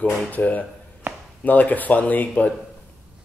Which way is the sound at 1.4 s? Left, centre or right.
Left.